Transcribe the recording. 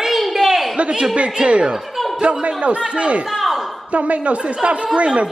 Look at your big tail. Don't make no sense. Don't make no sense. Stop screaming,